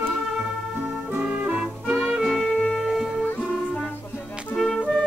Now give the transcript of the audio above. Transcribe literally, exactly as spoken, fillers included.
(no speech)